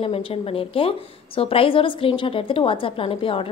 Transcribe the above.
Mention பண்ணியிருக்கேன். So ப்ரைஸோட screenshot எடுத்துகிட்டு வாட்ஸ்அப்பில் அனுப்பி ஆர்டர்.